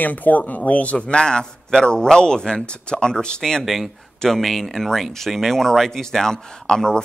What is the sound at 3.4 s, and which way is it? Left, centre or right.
Speech, centre.